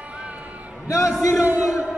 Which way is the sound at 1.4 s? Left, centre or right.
Right.